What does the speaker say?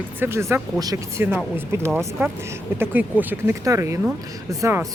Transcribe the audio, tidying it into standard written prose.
Це вже за кошик ціна. Ось, будь ласка, отакий кошик нектарину за